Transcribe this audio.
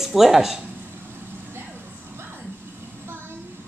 Splash. That was fun. Fun.